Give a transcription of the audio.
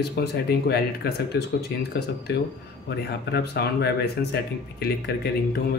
Response setting को edit कर सकते हो, इसको चेंज कर सकते हो। और यहाँ पर आप sound vibration setting पे क्लिक करके रिंगटोन।